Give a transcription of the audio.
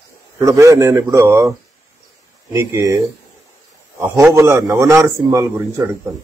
చూడబోయే, నేను ఇప్పుడు నీకు అహోబల నవనారసింహాల గురించి అడుగుతాను.